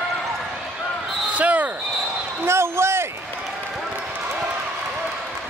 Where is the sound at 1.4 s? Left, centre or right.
Right.